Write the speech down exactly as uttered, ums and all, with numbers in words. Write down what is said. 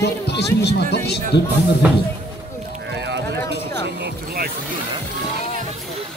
Thijs Wiersma, dat is de nummer vier. Ja, dat is nog tegelijk te doen, hè?